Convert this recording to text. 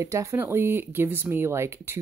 It definitely gives me like